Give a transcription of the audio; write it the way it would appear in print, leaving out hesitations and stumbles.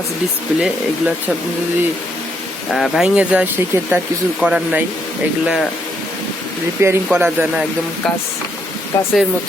Display. এগুলো হচ্ছে আপনি যদি ভেঙে যায়, সেই ক্ষেত্রে আর কিছু করার নাই, এগুলা রিপেয়ারিং করা যায় না, একদম কাচের মতো।